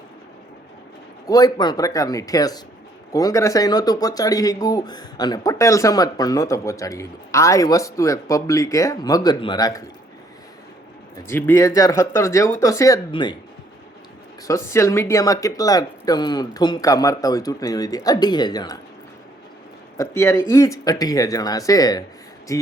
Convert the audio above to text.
કોઈ પણ પ્રકારની ઠેસ કોંગ્રેસે નહોતું પહોંચાડી શક્યું અને પટેલ સમાજ પણ નહોતો પહોંચાડી શક્યું. આ વસ્તુ એક પબ્લિકે મગજમાં રાખવી. હજી 2017 જેવું તો છે જ નહીં. સોશિયલ મીડિયામાં કેટલા ઠુમકા મારતા હોય ચૂંટણી હોય 250 જણા, અત્યારે એ જ 250 જણા છે.